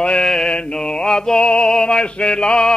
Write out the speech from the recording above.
אדוני.